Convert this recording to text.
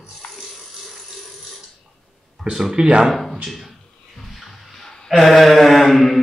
Questo lo chiudiamo, eccetera.